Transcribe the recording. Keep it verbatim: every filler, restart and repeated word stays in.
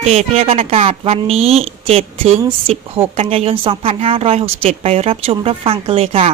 เดตพยากรณ์อากาศวันนี้ เจ็ดถึงสิบหก กันยายน สองพันห้าร้อยหกสิบเจ็ด ไปรับชมรับฟังกันเลยค่ะ